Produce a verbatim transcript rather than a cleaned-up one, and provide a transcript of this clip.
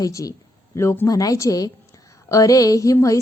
व्हायची. लोक म्हणायचे, अरे ही म्हैस.